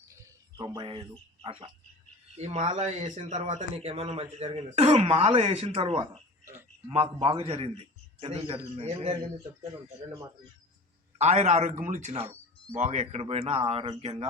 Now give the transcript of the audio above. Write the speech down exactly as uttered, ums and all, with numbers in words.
తొంభై ఐదు అట్లా. ఈ మాల వేసిన తర్వాత నీకేమైనా మంచి జరిగింది? మాల వేసిన తర్వాత మాకు బాగా జరిగింది. ఎందుకు జరిగింది? ఏం జరిగింది చెప్తే ఉంటా రెండు మాటలు. ఆయన ఆరోగ్యములు ఇచ్చినారు బాగా, ఎక్కడ పోయినా ఆరోగ్యంగా.